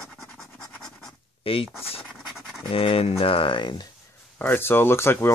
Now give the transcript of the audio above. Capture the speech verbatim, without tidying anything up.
eight, and nine. All right, so it looks like we